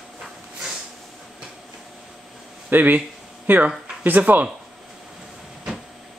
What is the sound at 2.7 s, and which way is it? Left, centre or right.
Speech, right.